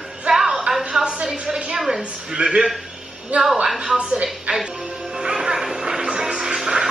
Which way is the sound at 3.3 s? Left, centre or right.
Right.